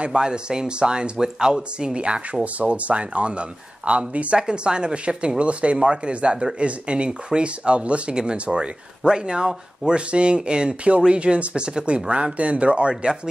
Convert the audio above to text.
By the same signs without seeing the actual sold sign on them. The second sign of a shifting real estate market is that there is an increase of listing inventory. Right now, we're seeing in Peel region, specifically Brampton, there are definitely